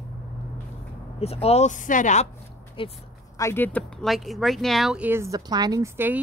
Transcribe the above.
It's all set up. I did the, like right now is the planning stage.